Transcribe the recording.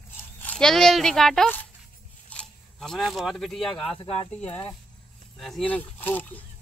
जल्दी जल्दी काटो। हमने बहुत बिटिया घास काटी है, भैंसी ने खूब।